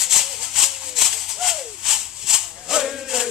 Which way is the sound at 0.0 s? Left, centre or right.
Centre.